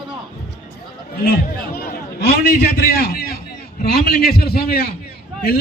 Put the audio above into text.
Hello, Avani ಜಾತ್ರೆಯ ರಾಮಲಿಂಗೇಶ್ವರ ಸ್ವಾಮಿಯ ಎಲ್ಲ.